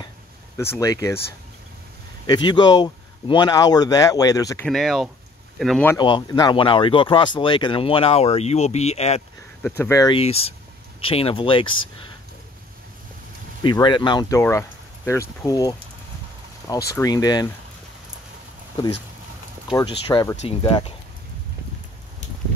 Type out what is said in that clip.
This lake is. If you go 1 hour that way, there's a canal, and in one, well, not 1 hour. You go across the lake, and in 1 hour, you will be at the Tavares chain of lakes. Be right at Mount Dora. There's the pool, all screened in. Look at these gorgeous travertine deck.